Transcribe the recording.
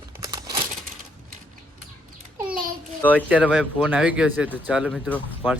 તો અત્યારે ભાઈ ફોન આવી ગયો છે, તો ચાલો મિત્રો.